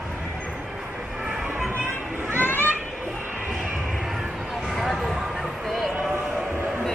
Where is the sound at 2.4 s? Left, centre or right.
Left.